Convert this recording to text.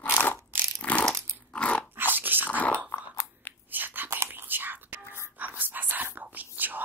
Acho que já tá bom, ó. Já tá bem penteado. Vamos passar um pouquinho de óleo.